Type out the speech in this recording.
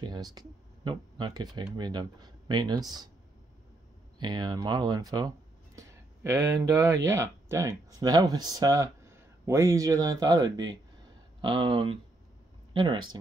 Nope, not config, random. Maintenance and model info. And yeah, dang, that was way easier than I thought it'd be. Interesting.